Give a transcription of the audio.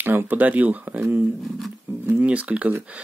Подарил несколько.